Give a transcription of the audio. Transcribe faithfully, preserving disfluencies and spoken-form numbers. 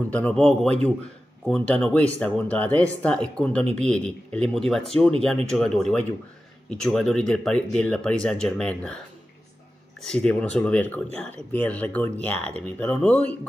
Contano poco, guagliù, contano questa, conta la testa e contano i piedi e le motivazioni che hanno i giocatori, guagliù. I giocatori del, Pari- del Paris Saint-Germain si devono solo vergognare, vergognatevi, però noi.